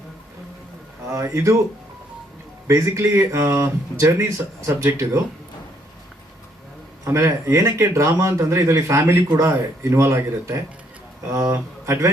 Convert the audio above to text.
ಇದು basically journey subject ಇದು. ಆಮೇಲೆ ಏನಕ್ಕೆ ಡ್ರಾಮಾ ಅಂತಂದರೆ, ಇದರಲ್ಲಿ ಫ್ಯಾಮಿಲಿ ಕೂಡ ಇನ್ವಾಲ್ವ್ ಆಗಿರುತ್ತೆ. ಅಡ್ವೆಂಚರ್.